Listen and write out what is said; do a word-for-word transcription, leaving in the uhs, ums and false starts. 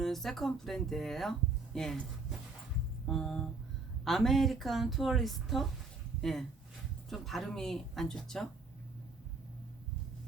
Second 브랜드예요. 예. 어, 아메리칸 투어리스터? 예. 좀 발음이 안 좋죠?